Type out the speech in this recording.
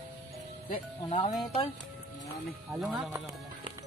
Di, una kami, tol. Una kami. Halong ha. Halong, halong, halong.